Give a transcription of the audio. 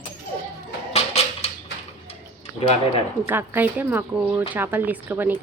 ఇంకా అక్క అయితే మాకు చేపలు తీసుకోమని.